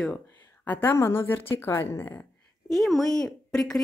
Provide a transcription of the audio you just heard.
А там оно вертикальное. И мы прикрепим.